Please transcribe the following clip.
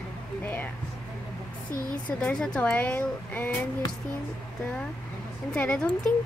There. See, so there's a toy, and here's the inside. I don't think